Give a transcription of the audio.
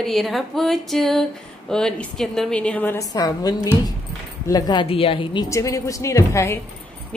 ये रहा पोचक और इसके अंदर मैंने हमारा सामान भी लगा दिया है। नीचे मैंने कुछ नहीं रखा है।